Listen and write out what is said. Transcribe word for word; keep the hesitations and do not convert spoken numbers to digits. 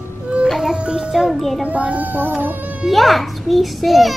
I guess we should get a bottle for her. Yes, we should.